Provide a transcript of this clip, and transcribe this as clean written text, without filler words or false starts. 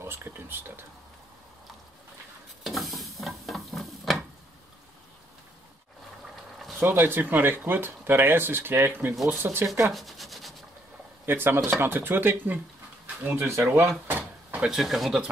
Ausgedünstet. So, da jetzt sieht man recht gut, der Reis ist gleich mit Wasser circa. Jetzt haben wir das Ganze zudecken und ins Rohr bei ca. 120.